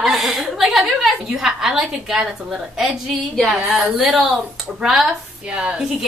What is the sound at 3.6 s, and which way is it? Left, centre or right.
Speech, centre.